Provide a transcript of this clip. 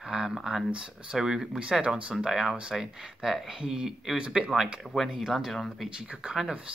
And so we said on Sunday, I was saying that it was a bit like when he landed on the beach, he could kind of